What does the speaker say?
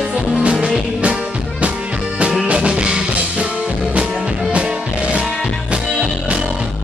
Sonreír. La bohemia sencillamente.